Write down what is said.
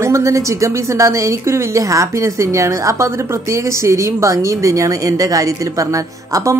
തുടങ്ങുമ്പോൾ തന്നെ chicken piece ഉണ്ടാകുന്ന എനിക്കൊരു വലിയ ഹാപ്പിനെസ് തന്നെയാണ്. അപ്പൊ അതൊരു പ്രത്യേക ശരിയും ഭംഗിയും തന്നെയാണ് എന്റെ കാര്യത്തിൽ പറഞ്ഞാൽ. അപ്പം.